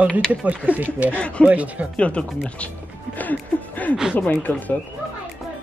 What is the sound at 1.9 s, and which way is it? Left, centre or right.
Speech, left.